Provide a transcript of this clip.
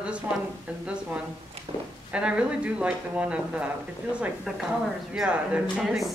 This one and this one. And I really do like the one of the, it feels like The colors are and the Yeah, there's something.